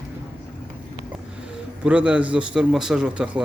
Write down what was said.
Burada, əziz dostlar, masaj otaqları.